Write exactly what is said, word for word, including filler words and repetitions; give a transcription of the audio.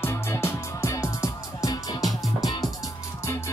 (no speech)